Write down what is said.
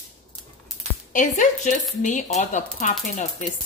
Is it just me or the popping of this